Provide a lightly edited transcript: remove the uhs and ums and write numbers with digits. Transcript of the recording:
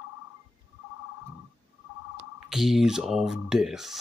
Gears of Death.